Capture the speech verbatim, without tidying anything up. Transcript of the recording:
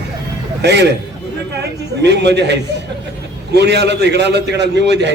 आहे की नाही? मी मध्ये आहेच. कोणी आलं तर इकडं आलं, तिकडं आलं, मी मध्ये आहे.